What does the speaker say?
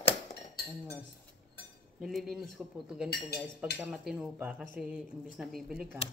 Anyways, nililinis ko po ito ganito guys. Pagka matino pa, kasi imbis na bibili ka.